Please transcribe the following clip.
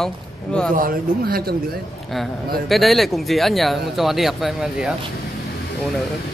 Một giò là đúng 250. À, cái đấy lại cũng rẻ nhỉ, một giò đẹp vậy mà rẻ. Phụ nữ.